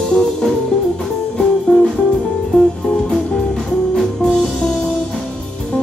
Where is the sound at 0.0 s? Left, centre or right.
Centre.